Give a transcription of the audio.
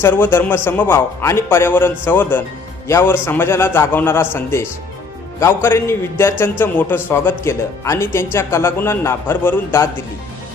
सर्व धर्म समभाव आणि पर्यावरण संवर्धन यावर समाजाला जागवणारा संदेश. गावकऱ्यांनी विद्यार्थ्यांचं मोठं स्वागत केलं आणि त्यांच्या कलागुणांना भरभरून दाद दिली.